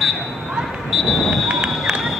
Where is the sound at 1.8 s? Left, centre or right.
Centre.